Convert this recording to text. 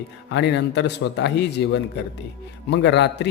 आणि नंतर स्वतःही जेवण करते. मग रात्री.